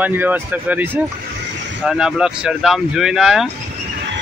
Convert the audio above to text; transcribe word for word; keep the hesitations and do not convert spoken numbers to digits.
વ્યવસ્થા કરી છે અને આપણે અક્ષરધામ જોઈને આવ્યા.